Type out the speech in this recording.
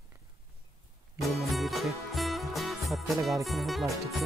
ये मंदिर पे पत्ते लगा रखे हैं प्लास्टिक के।